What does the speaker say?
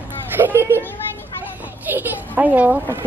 Ayo, kasih.